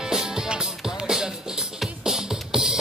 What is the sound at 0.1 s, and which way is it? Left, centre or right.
Music, centre.